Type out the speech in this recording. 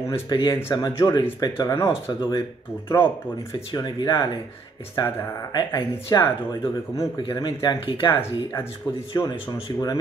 Un'esperienza maggiore rispetto alla nostra, dove purtroppo l'infezione virale ha iniziato e dove comunque chiaramente anche i casi a disposizione sono sicuramente